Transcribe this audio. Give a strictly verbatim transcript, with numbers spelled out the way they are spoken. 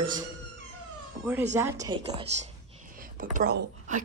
Where does that take us? But bro, I